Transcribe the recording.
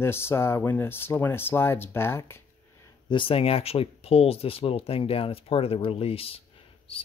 This when it slides back, this thing actually pulls this little thing down. It's part of the release.